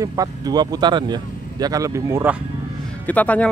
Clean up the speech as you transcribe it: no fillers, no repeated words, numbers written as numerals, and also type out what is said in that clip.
42 putaran ya. Dia akan lebih murah. Kita tanya.